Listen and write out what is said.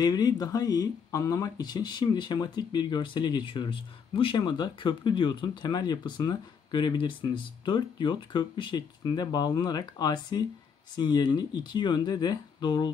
Devreyi daha iyi anlamak için şimdi şematik bir görsele geçiyoruz. Bu şemada köprü diyotun temel yapısını görebilirsiniz. 4 diyot köprü şeklinde bağlanarak AC sinyalini iki yönde de doğrultuyor.